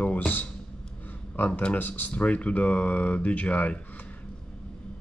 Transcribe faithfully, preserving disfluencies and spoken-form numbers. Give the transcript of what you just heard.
Those antennas straight to the D J I.